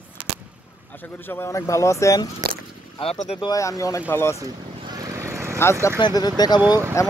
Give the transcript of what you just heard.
আশা করি সবাই অনেক ভালো আছেন, আর আপনাদের দোয়ায় আমি অনেক ভালো আছি। আজ আপনাদের দেখাবো এমন।